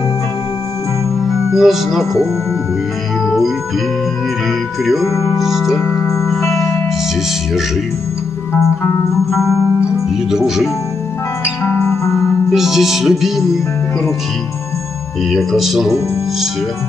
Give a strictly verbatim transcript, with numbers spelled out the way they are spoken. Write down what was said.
На знакомый мой перекресток. Здесь я жил и дружил, здесь любимой руки я коснулся.